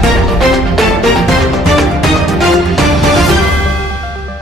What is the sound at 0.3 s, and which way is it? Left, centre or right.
Music, centre.